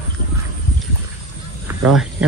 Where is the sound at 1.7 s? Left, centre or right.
Centre.